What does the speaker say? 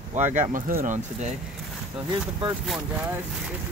Why I got my hood on today. So here's the first one, guys. This